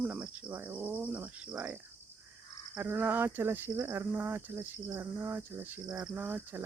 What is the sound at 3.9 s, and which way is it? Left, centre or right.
Speech, right.